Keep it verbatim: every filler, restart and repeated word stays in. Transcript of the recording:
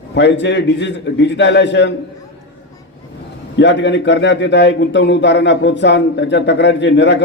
फाईलचे digi digitalisation या ठिकाणी करण्यात येत आहे. गुंतवणूकदारांना प्रोत्साहन, त्यांच्या तक्रारीचे निराकरण.